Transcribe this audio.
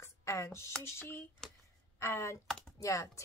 and Shishi. And yeah,